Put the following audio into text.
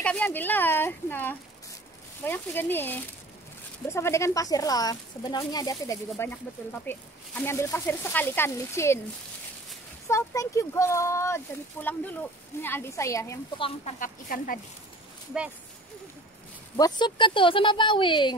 Kami ambil lah. Nah, banyak juga ni. Bersama dengan pasir lah. Sebenarnya dia tidak juga banyak betul, tapi kami ambil pasir sekali kan, licin. So, thank you God. Kami pulang dulu. Ini adik saya yang tukang tangkap ikan tadi. Best. Buat sup kah tu sama bawing?